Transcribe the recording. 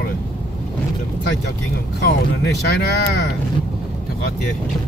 Lawm, thaij cov kev nkhaus nkhaus no nej saib na. Rau qhov tias.